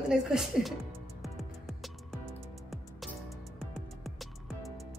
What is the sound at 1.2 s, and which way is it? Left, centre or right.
Music, centre.